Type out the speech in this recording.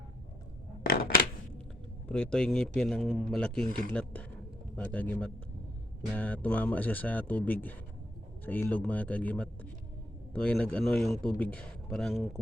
Pero ito ay ngipin ng malaking kidlat, mga kagimat, na tumama siya sa tubig sa ilog, mga kagimat. Ito ay nag-ano yung tubig, parang.